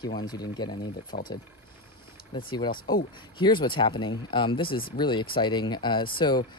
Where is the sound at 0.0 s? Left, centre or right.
Centre.